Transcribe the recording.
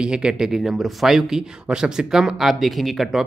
है category number 5 की। और सबसे कम आप देखेंगे कट ऑफ।